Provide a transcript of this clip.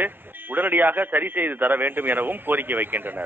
உடனடியாக சரி செய்து தர வேண்டும் எனவும் கோரிக்கை வைக்கின்றனர்.